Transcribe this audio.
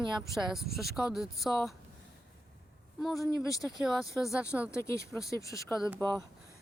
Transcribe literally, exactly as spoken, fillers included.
Przez przeszkody, co może nie być takie łatwe. Zacznę od jakiejś prostej przeszkody, bo